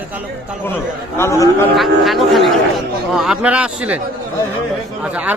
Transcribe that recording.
কালুখালী। ও, আপনারা আসছিলেন? আচ্ছা, আর।